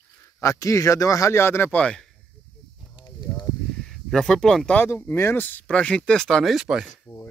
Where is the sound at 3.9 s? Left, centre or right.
Centre.